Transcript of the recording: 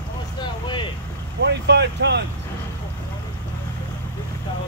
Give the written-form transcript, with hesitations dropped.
How much that weigh? 25 tons.